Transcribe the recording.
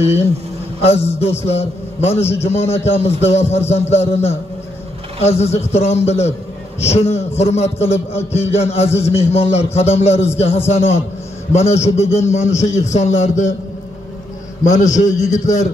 Aziz do'stlar, mana shu Jumon akamizni va farzandlarini aziz ehtirom bilib, shuni hurmat qilib kelgan aziz mehmonlar, qadamlaringizga hasanot. Mana shu bugun mana shu ehsonlarni mana shu yigitlar.